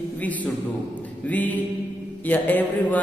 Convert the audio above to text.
We should do. We, yeah, everyone.